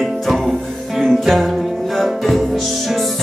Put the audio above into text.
Étang, une canne, la pêche.